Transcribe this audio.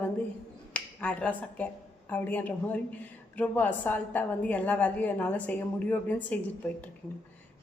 வந்து அட்ரஸக்க அப்படின்ற மாதிரி ரொம்ப அசால்ட்டாக வந்து எல்லா வேலையும் என்னால் செய்ய முடியும் அப்படின்னு செஞ்சுட்டு போயிட்டுருக்கீங்க.